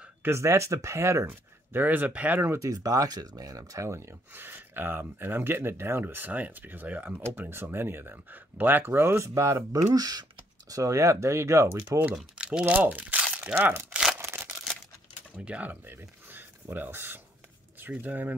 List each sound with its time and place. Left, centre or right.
0.2 s speech: right
2.6 s speech: right
4.3 s speech: right
9.9 s speech: right
10.7 s speech: right
12.2 s speech: centre
13.6 s speech: right
14.2 s a sound: right
15.4 s speech: right